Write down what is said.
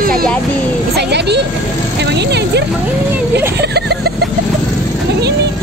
Bisa jadi. Bisa jadi. Emang ini anjir. Emang ini anjir. Emang ini.